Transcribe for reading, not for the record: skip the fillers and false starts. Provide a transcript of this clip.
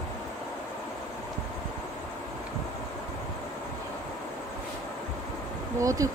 बहुत ही।